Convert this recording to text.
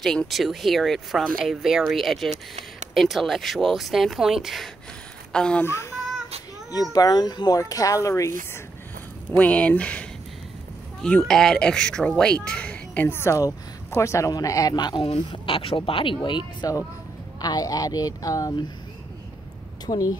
To hear it from a very intellectual standpoint. You burn more calories when you add extra weight. And so, of course, I don't want to add my own actual body weight. So I added 20.